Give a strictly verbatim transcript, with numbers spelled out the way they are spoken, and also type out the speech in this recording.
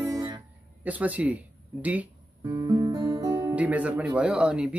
यसपछि D, D major पनि भयो, अनि बी।